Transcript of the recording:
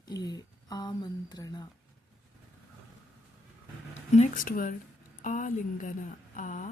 A, ಆಮಂತ್ರಣ. Next word ಆಲಿಂಗನ. ಆ.